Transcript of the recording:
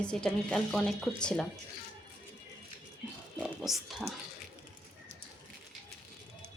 এটা আমি কালকে অনেক খুঁজছিলাম। অবস্থা।